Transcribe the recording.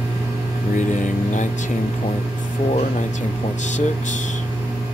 Reading 19.4, 19.6.